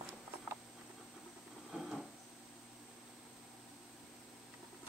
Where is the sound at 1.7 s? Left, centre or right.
Right.